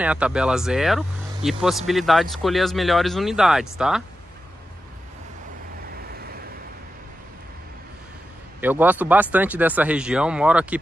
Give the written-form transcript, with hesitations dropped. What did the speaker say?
Né, a tabela zero e possibilidade de escolher as melhores unidades, tá? Eu gosto bastante dessa região, moro aqui.